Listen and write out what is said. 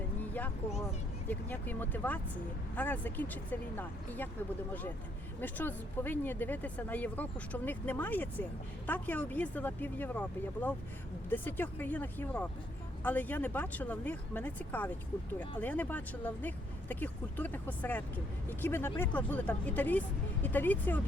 Ніякої мотивації. Гаразд, закінчиться війна, і як ми будемо жити? Ми що, повинні дивитися на Європу, що в них немає цих? Так, я об'їздила пів Європи, я була в 10 країнах Європи, але я не бачила в них, мене цікавить культура, але я не бачила в них таких культурних осередків, які би, наприклад, були там італійці.